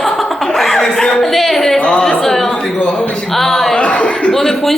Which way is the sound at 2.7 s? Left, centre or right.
Left.